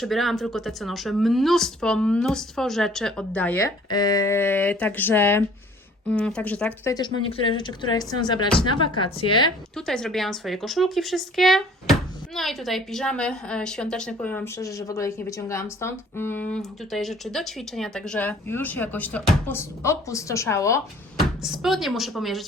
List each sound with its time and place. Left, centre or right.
0.0 s a woman's voice: centre
9.7 s a woman's voice: centre
21.2 s a woman's voice: centre